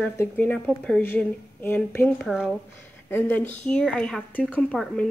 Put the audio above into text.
Of the Green Apple Persian and Pink Pearl. And then here I have two compartments.